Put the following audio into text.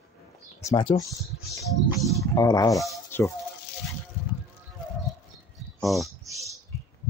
سمعتوا؟ هارا هارا شوف.